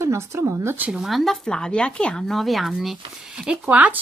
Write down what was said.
Il nostro mondo ce lo manda Flavia che ha 9 anni. E qua